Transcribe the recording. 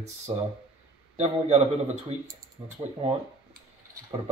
It's definitely got a bit of a tweak. That's what you want. Put it